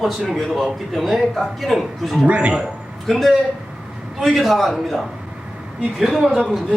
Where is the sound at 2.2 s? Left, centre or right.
Right.